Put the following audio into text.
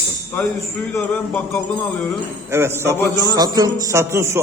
Dayı suyu da ben bakkaldan alıyorum. Evet, satın su.